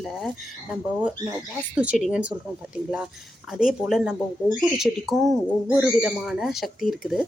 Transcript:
நம்ம வாஸ்து செடிங்கன்னு சொல்கிறோம் பார்த்தீங்களா, அதே போல் நம்ம ஒவ்வொரு செடிக்கும் ஒவ்வொரு விதமான சக்தி இருக்குது.